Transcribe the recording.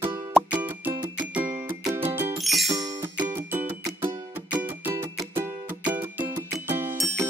(no speech)